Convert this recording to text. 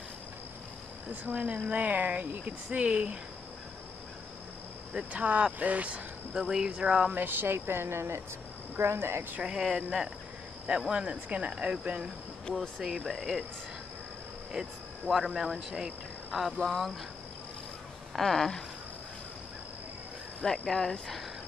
This one in there, you can see the top is, the leaves are all misshapen and it's grown the extra head, and that one that's gonna open, we'll see, but it's watermelon shaped, oblong. That guy's